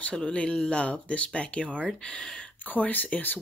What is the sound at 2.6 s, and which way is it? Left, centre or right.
Speech, left.